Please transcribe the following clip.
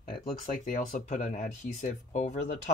It looks like they also put an adhesive over the top.